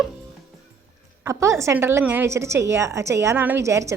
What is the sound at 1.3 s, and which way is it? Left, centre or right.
A woman's voice, right.